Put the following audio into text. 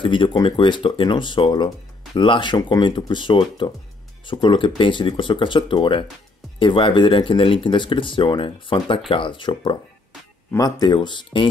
Video come questo e non solo, lascia un commento qui sotto su quello che pensi di questo calciatore e vai a vedere anche nel link in descrizione Fantacalcio Pro. Matheus.